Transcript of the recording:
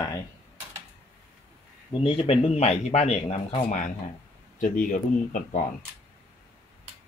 าย รุ่นนี้จะเป็นรุ่นใหม่ที่บ้านเอกนำเข้ามานะฮะ จะดีกว่ารุ่นก่อนๆ